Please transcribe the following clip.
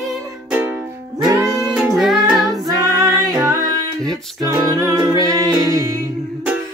Rain down Zion, it's gonna rain.